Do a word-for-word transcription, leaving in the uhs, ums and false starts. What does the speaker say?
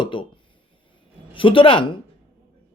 হতো। সুতরাং।